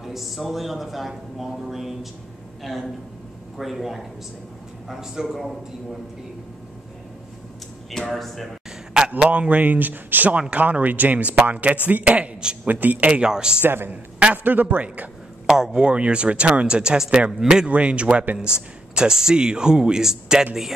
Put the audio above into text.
Based solely on the fact longer range and greater accuracy. I'm still going with the UMP. AR-7. At long range, Sean Connery James Bond gets the edge with the AR-7. After the break, our warriors return to test their mid-range weapons to see who is deadliest.